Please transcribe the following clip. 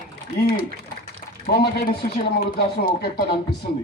ఈ కోమటిరెడ్డి సుశీలమ్మ వృద్ధాశ్రమం ఒక ఎత్తు అని అనిపిస్తుంది.